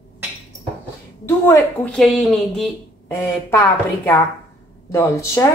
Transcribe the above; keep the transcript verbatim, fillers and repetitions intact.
due cucchiaini di eh, paprika dolce.